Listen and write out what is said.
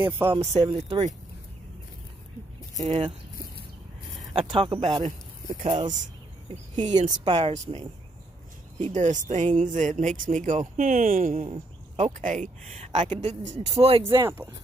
Farmer 73. Yeah. I talk about him because he inspires me. He does things that makes me go, okay. I can do, for example.